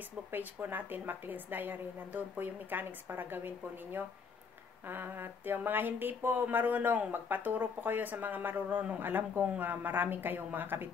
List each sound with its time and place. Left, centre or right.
0.3 s speech: right